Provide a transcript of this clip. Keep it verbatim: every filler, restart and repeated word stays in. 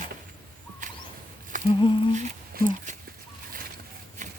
อืม